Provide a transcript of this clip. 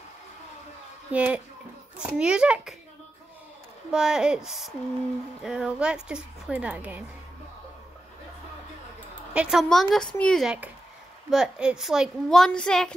Yeah, it's music, but it's... Let's just play that again. It's Among Us music, but it's like 1 second.